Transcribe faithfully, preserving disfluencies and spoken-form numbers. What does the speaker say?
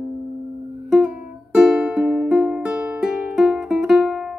(no speech)